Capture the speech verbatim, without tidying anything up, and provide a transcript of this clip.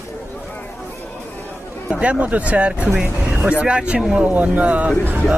Йдемо до церкви, освячимо вон, е,